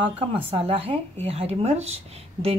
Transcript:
का मसाला है, ये हरी मिर्च,